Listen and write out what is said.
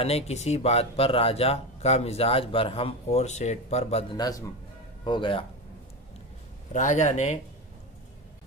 जाने किसी बात पर राजा का मिजाज बरहम और सेठ पर बदनज़्म हो गया। राजा ने।